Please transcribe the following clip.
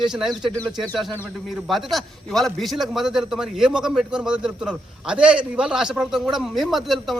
చేసి 9th షెడ్యూల్లో చేర్చాల్సినటువంటి మీరు బాధ్యత ఇవాళ బీసీలకు మద్దతు తెలుపుతామని ఏ ముఖం పెట్టుకొని మద్దతు తెలుపుతున్నారు? అదే ఇవాళ రాష్ట్ర ప్రభుత్వం కూడా మేము మద్దతు తెలుపుతాం.